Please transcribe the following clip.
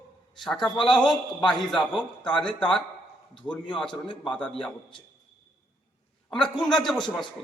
শাখা পলা হোক বা হিজাব হোক, তাহলে তার ধর্মীয় আচরণে বাধা দেওয়া হচ্ছে। আমরা কোন রাজ্যে বসবাস করি?